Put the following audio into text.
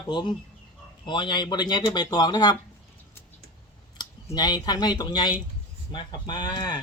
ผม ห่อใหญ่บริใหญ่ที่ใบตองนะครับ ใหญ่ทางในตรงใหญ่มาครับมา